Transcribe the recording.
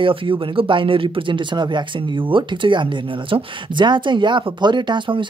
Of you भनेको binary representation of x in U हो, ठिक छ। यो हामीले हेर्नेवाला छौँ, जहाँ चाहिँ F Fourier transformation.